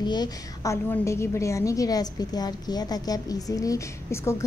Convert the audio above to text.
लिए आलू अंडे की बिरयानी की रेसिपी तैयार किया ताकि आप इजीली इसको।